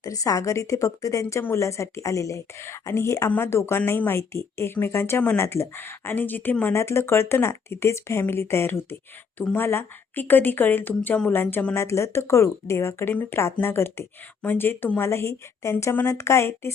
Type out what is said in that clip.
तर सागर इथे फक्त त्यांच्या मुलासाठी आलेले आहेत आणि हे आम्हा दोघांनाही माहिती आहे एकमेकांच्या मनातलं. आणि जिथे मनातलं कळतं ना तिथेच फॅमिली तयार होते. तुम्हाला ही कधी कळेल तुमच्या मुलांच्या मनातलं तर कळू, देवाकडे मी प्रार्थना करते. म्हणजे तुम्हालाही त्यांच्या मनात काय आहे ते.